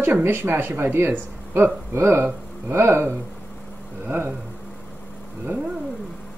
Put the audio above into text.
A mishmash of ideas. Oh, oh, oh, oh, oh.